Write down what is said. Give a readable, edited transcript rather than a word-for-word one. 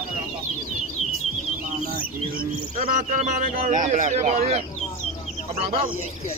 Tell man, tell man, I got race here, buddy. A black bag?